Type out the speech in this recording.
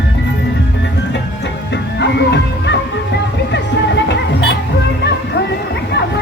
अहो ऐका गुलाबी कशाला करता? खोलून.